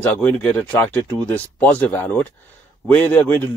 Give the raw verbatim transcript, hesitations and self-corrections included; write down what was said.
Are going to get attracted to this positive anode, where they are going to